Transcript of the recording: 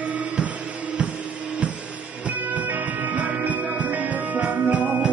(no speech)